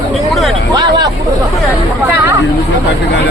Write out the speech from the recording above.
வா வா.